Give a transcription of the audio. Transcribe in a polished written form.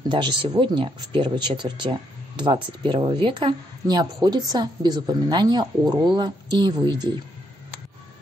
Даже сегодня, в первой четверти XXI века, не обходится без упоминания Оруэлла и его идей.